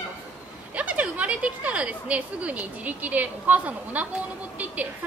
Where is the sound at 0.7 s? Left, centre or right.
Centre.